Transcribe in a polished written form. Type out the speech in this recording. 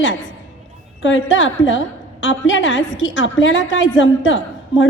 कळतं आपलं आपल्यालाच की आपल्याला काय जमतं म्हणून.